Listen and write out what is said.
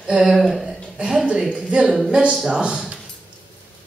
Hendrik Willem Mesdag.